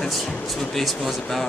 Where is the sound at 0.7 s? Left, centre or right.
Centre.